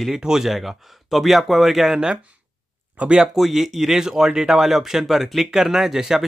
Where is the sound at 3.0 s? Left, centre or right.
Right.